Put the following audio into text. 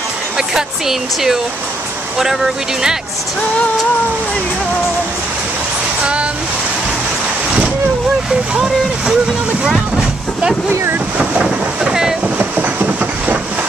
A cutscene to whatever we do next. Oh my god. Look, there's water and it's moving on the ground. That's weird. Okay.